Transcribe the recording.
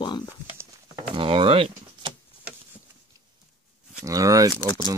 All right. All right, opening.